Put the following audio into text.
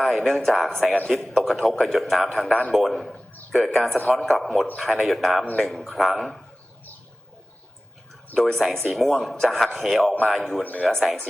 เนื่องจากแสงอาทิตย์ตกกระทบกับหยดน้ำทางด้านบน เกิดการสะท้อนกลับหมดภายในหยดน้ำหนึ่งครั้ง โดยแสงสีม่วงจะหักเหออกมาอยู่เหนือแสงสี